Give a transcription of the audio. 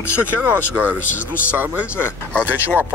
Isso aqui é nosso, galera. Vocês não sabem, mas é. Até tinha uma